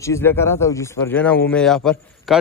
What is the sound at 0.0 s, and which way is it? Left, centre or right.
Speech, centre.